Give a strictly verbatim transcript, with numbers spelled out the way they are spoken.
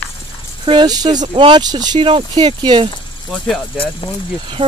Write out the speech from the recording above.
Chris, just watch that she don't kick you. Watch out, Dad's gonna get you.